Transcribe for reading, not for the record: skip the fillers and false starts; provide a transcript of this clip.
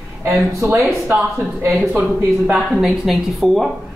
So Les started Historical Paisley back in 1994.